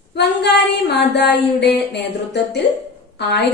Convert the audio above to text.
വങ്കാരി മാതായിയുടെ നേതൃത്വത്തിൽ.